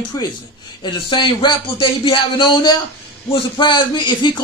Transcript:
Prison. And the same rappers that he be having on there would surprise me if he come.